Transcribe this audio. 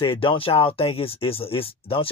Said, don't y'all think it's don't.